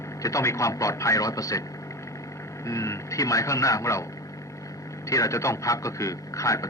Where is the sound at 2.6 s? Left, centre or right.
Left.